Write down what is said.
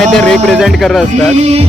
ते रिप्रेझेंट करत असतात.